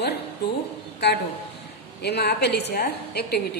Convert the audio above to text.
2 કાઢો. એમાં આપેલી છે આ એક્ટિવિટી.